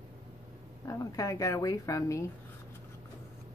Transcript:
That one kind of got away from me.